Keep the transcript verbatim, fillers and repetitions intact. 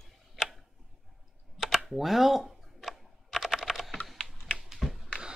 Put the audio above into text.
Well,